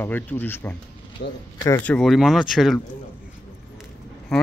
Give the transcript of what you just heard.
Այդ ուրիշ բան։ Խեղճը որ իմանար չէր էլ։